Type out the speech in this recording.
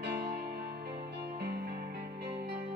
(no speech)